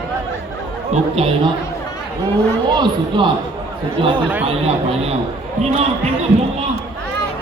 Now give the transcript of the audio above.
ตกใจเนาะ โอ้ สุดยอด สุดยอด ไปแล้ว ไปแล้ว พี่น้องเป็นกับผมบ่